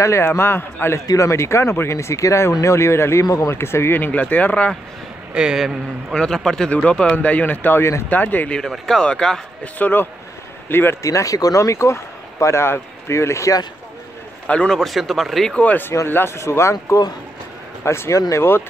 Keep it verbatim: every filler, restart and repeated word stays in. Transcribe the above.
Además al estilo americano, porque ni siquiera es un neoliberalismo como el que se vive en Inglaterra eh, o en otras partes de Europa donde hay un estado de bienestar y hay libre mercado. Acá es solo libertinaje económico para privilegiar al uno por ciento más rico, al señor Lasso y su banco, al señor Nebot.